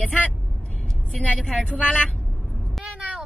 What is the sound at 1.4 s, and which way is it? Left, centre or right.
Speech, centre.